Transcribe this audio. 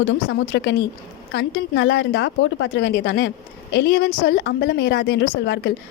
Samuthirakani. Content நல்லா இருந்தால் போட்டு பார்த்துட வேண்டியதானே. எளியவன் சொல் அம்பலம் ஏறாது என்று சொல்வார்கள்.